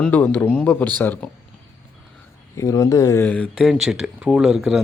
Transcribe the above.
வண்டு வந்து ரொம்ப பெருசாக இருக்கும். இவர் வந்து தேன் சிட்டு பூவில் இருக்கிற.